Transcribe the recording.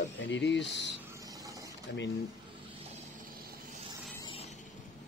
And it is, I mean,